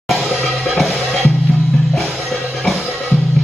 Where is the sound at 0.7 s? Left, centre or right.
Centre.